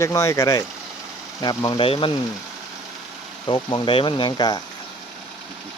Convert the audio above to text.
จักหน่อยก็ได้ นะครับหมองใดมัน ตกหมองใดมันหยังกะ